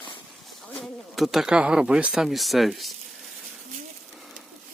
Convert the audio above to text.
Тут така горбиста місцевість.